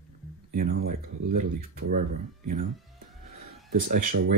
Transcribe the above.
You know, like literally forever, you know? This extra weight.